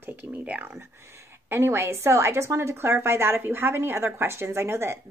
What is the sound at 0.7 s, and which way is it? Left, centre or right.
A woman's voice, right.